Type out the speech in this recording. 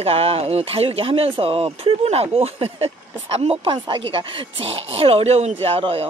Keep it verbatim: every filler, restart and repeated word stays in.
제가 다육이 하면서 풀분하고 삽목판 사기가 제일 어려운지 알아요.